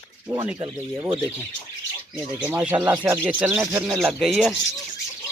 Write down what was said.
वो निकल गई है। वो देखें, ये देखें माशाल्लाह से अब ये चलने फिरने लग गई है।